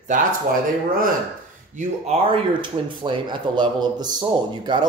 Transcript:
That's why they run. You are your twin flame at the level of the soul. You got to